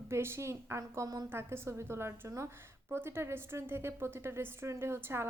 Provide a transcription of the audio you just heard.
বেশি আনকমন থাকে ছবি তোলার জন্য। প্রতিটা রেস্টুরেন্ট থেকে প্রতিটা রেস্টুরেন্টে হচ্ছে আলাদা।